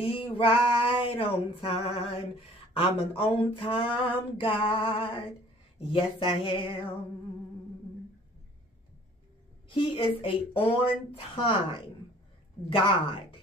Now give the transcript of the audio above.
Right on time. I'm an on-time God. Yes, I am. He is a on-time God.